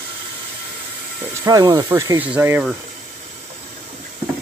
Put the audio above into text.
It's probably one of the first cases I ever